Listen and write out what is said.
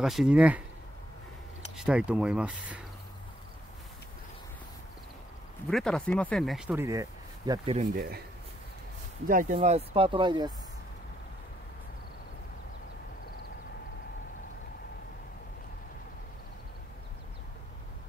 しにね、したいと思います。ブレたらすいませんね、一人でやってるんで。じゃあ行ってみます。パートライです。